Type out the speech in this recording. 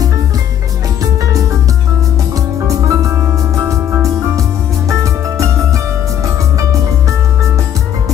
(no speech)